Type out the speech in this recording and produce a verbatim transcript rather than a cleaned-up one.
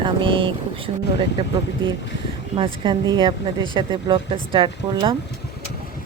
আমি খুব সুন্দর একটা প্রকৃতির মাঝখান দিয়ে আপনাদের সাথে ব্লগটা স্টার্ট করলাম।